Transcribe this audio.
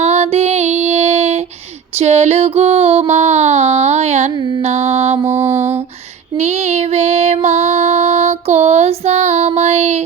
మాదియే చెలుగు మాయన్నాము. నీవే మా కోసమై.